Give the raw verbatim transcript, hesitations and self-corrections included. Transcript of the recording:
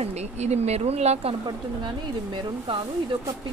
అండి. ఇది మెరూన్ లా కనపడుతుంది కానీ ఇది మెరూన్ కాదు, ఇది ఒక పింక్.